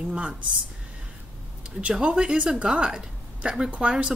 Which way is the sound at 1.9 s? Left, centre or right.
Centre.